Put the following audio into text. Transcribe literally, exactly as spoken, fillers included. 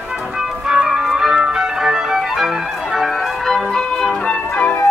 (no speech)